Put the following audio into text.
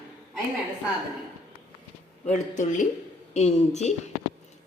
അതിന് വേണ്ട സാധനങ്ങൾ: വെളുത്തുള്ളി, ഇഞ്ചി.